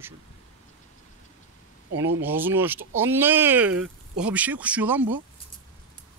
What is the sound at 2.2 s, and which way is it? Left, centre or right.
Speech, centre.